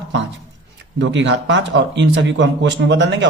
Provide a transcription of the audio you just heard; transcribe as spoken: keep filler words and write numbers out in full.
पाँच, दो की घात पाँच, और इन सभी को हम कोष्ठ में बदल देंगे।